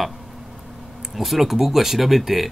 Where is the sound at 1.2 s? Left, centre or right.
Centre.